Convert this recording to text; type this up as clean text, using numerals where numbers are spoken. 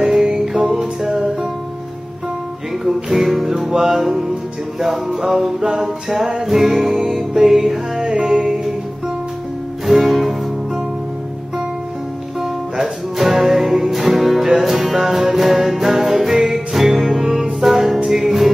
ของเธอ ยังคงคิดระวังจะนำเอารักแท้นี้ไปให้ แต่ทำไม เดินมาเนิ่นนานไม่ถึงสักที